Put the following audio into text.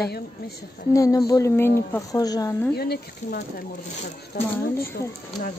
Не, ну более-менее похожа она. Ё не ки қиматай мурдуша гуфтам. Майли.